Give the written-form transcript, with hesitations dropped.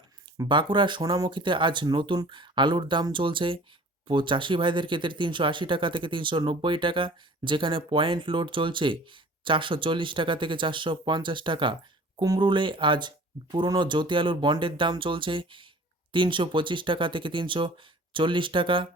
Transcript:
বাঁকুড়ার সোনামুখীতে আজ নতুন আলুর দাম চলছে চাষি ভাইদের ক্ষেত্রে 380 টাকা থেকে 390 টাকা, যেখানে পয়েন্ট লোড চলছে 440 টাকা থেকে 450 টাকা। কুমরুলে আজ পুরনো জ্যোতি আলুর বন্ডের দাম চলছে 325 টাকা থেকে 340 টাকা।